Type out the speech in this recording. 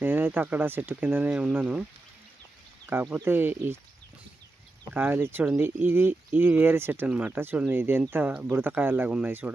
నేనైతే అక్కడ చెట్టు కిందనే ఉన్నాను. కాకపోతే ఈ కాయలు చూడండి, ఇది వేరే చెట్టు అనమాట. చూడండి ఇది ఎంత బుడతకాయలాగా ఉన్నాయి చూడండి.